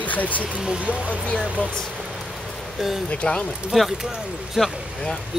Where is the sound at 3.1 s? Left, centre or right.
Left.